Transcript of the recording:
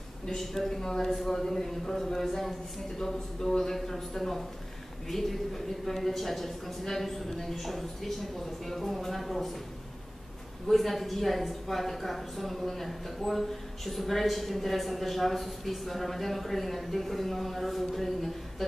До Щепеткіної Лариси Володимирівни про зобов'язання здійснити допуск до електроустановки. Від відповідача через канцелярію суду надійшов зустрічний позов, у якому вона просить визнати діяльність ПАТ К «Херсонобленерго» такою, що суперечить інтересам держави, суспільства, громадян України, людей корінного народу України та